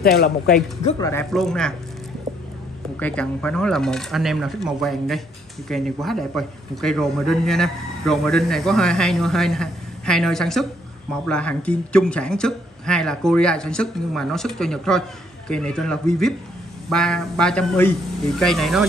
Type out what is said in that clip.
Theo là một cây rất là đẹp luôn nè. Một cây cần phải nói là một anh em nào thích màu vàng đây, thì cây này quá đẹp rồi. Một cây rồ đinh nha nè. Rồ đinh này có hai nơi sản xuất, một là hàng chuyên chung sản xuất, hai là Korea sản xuất, nhưng mà nó xuất cho Nhật thôi. Cây này tên là Vivip 300i. Thì cây này nó